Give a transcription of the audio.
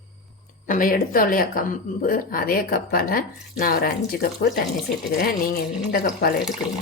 நம்ம எடுத்தோம் இல்லையா கம்பு, அதே கப்பால் நான் ஒரு 5 கப்பு தண்ணி சேர்த்துக்கிறேன். நீங்கள் எந்த கப்பால் எடுக்கிறீங்களோ.